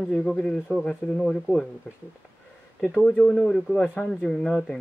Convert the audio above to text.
35キロで走破する能力を評価していると。で、搭乗能力は37.